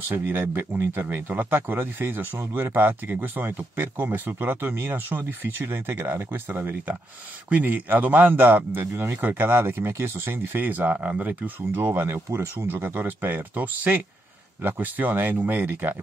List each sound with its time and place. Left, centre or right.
0.1 s a man's voice: right